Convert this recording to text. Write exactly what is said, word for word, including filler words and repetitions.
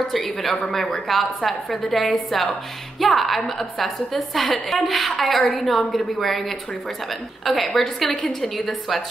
Or even over my workout set for the day. So yeah, I'm obsessed with this set and I already know I'm gonna be wearing it twenty-four seven. Okay, we're just gonna continue the sweats.